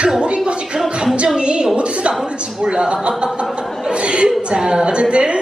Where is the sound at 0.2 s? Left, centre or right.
Right.